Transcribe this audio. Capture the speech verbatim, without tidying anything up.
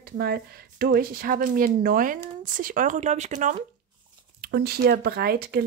Mal durch. Ich habe mir neunzig Euro, glaube ich, genommen und hier breit gelegt.